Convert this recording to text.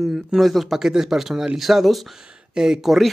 uno de estos paquetes personalizados, corrija.